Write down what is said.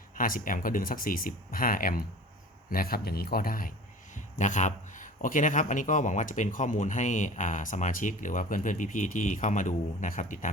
50 แอมป์ก็ดึงสัก 45 แอมป์ นะครับ อย่างนี้ก็ได้ นะครับ โอเคนะครับ อันนี้ก็หวังว่าจะเป็นข้อมูลให้สมาชิก หรือว่าเพื่อนๆพี่ๆที่เข้ามาดูนะครับ ติดตาม